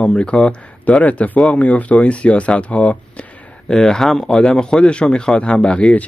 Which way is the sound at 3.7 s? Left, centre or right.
Centre.